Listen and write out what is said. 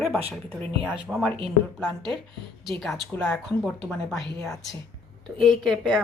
বাসার ভিতরে নিয়ে আসবো আমার ইনডোর প্লান্টের যে গাছগুলো এখন বর্তমানে বাহিরে আছে। তো এই ক্যাপে।